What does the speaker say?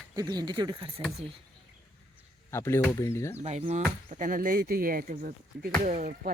ते भेंडी तेवढी खर्चायची. आपली हो भेंडी ना. बाई, मग पण त्यांना लई ते हे आहे ते तिकडं.